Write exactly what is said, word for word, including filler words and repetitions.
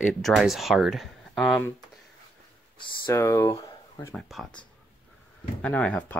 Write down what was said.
It dries hard. Um, so where's my pots? I know I have pots.